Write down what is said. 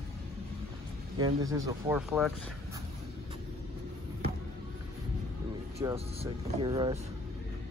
Again, this is a 4 Flex. Give me just a second here, guys.